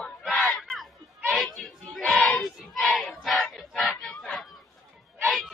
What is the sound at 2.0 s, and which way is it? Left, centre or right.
Child singing, centre.